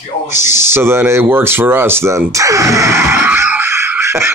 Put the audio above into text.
So then it works for us then.